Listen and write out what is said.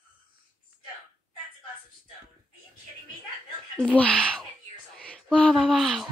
Stone. That's a glass of stone. Are you kidding me? That milk has Wow. 10 years old. Wow.